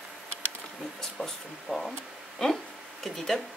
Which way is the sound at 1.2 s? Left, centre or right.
Centre.